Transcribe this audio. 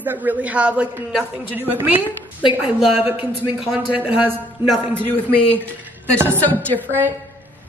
That really have like nothing to do with me. Like I love consuming content that has nothing to do with me. That's just so different.